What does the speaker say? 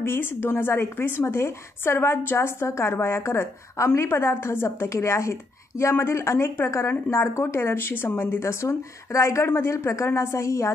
20, 2021मध्ये सर्वात जास्त कारवाया करत अंमली पदार्थ जप्त केले आहेत. यामधील अनेक प्रकरण नार्को टेररशी संबंधित असून रायगडमधील प्रकरणाचाही यात.